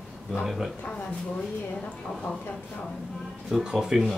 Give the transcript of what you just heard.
Don't have, right? 他很活跃，他跑跑跳跳。 Still coughing.